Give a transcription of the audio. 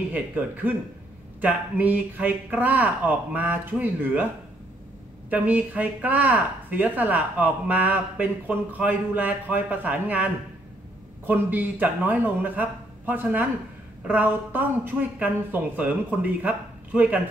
เหตุเกิดขึ้น จะมีใครกล้าออกมาช่วยเหลือ จะมีใครกล้าเสียสละออกมาเป็นคนคอยดูแลคอยประสานงาน คนดีจะน้อยลงนะครับ เพราะฉะนั้นเราต้องช่วยกันส่งเสริมคนดีครับ ช่วยกัน